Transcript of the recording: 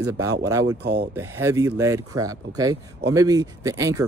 Is about what I would call the heavy lead crap, okay? Or maybe the anchor.